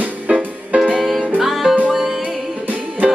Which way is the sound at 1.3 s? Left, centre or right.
Centre.